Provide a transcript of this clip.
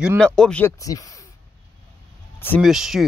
Youn nan objektif ti mesye.